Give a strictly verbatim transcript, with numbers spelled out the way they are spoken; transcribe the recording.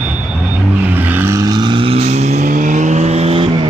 (no speech)